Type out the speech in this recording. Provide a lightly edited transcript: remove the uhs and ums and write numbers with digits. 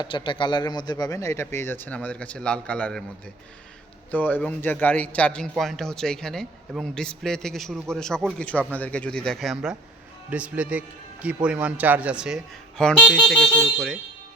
চারটা কালারের মধ্যে পাবেন। এটা পেয়ে যাচ্ছেন আমাদের কাছে লাল কালারের মধ্যে। তো এবং যে গাড়ির চার্জিং পয়েন্টটা হচ্ছে এইখানে, এবং ডিসপ্লে থেকে শুরু করে সকল কিছু আপনাদেরকে যদি দেখাই আমরা, ডিসপ্লেতে কি পরিমাণ চার্জ আছে, হর্ন সুইচ থেকে শুরু করে।